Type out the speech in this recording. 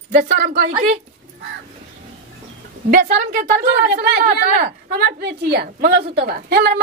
बेशरम कही की बेशरम के तनको लाज शरम ना होता। हमार पेचिया मंगलसूत्रवा। हमर।